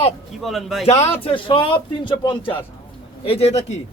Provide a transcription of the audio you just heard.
কি বলেন ভাই? যা আছে সব 350। এই যে এটা কি?